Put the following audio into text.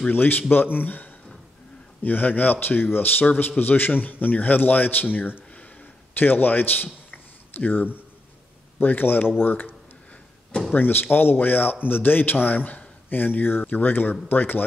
Release button. You head out to service position, then your headlights and your tail lights, your brake light will work. Bring this all the way out in the daytime, and your regular brake light.